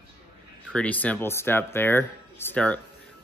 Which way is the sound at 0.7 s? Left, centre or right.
Centre.